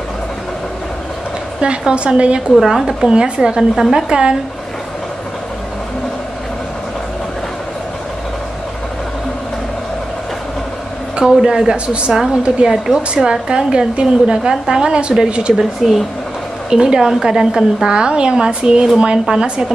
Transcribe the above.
Nah, kalau seandainya kurang tepungnya silakan ditambahkan. Kalau udah agak susah untuk diaduk, silakan ganti menggunakan tangan yang sudah dicuci bersih. Ini dalam keadaan kentang yang masih lumayan panas ya.